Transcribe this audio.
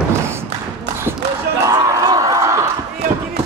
いいよ、厳し